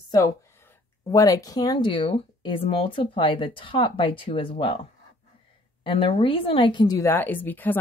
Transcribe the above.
So what I can do is multiply the top by 2 as well. And the reason I can do that is because